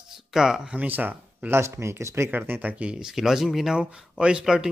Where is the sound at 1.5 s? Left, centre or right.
Right.